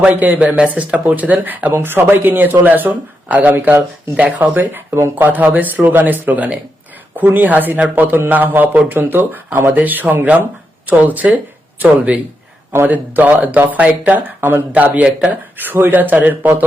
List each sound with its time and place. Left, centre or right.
0.0 s speech: right
3.5 s speech: right
14.9 s speech: right
15.5 s speech: right